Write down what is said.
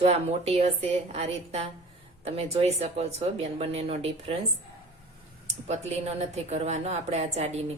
જો આ મોટી હશે આ રીતના તમે જોઈ શકો છો બેન, બંનેનો ડિફરન્સ. પતલીનો નથી કરવાનો આપણે, આ જાડીની.